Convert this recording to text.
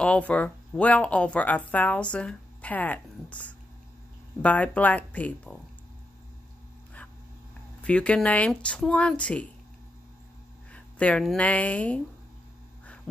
Well over 1,000 patents by black people. If you can name 20, their name,